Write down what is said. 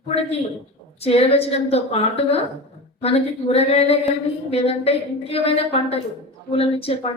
ఇప్పటికి చేరవేర్చడంతో పాటుగా మనకి కూరగాయలే కానీ లేదంటే ఇంకేమైనా పంటలు, పూలనిచ్చే పంటలు.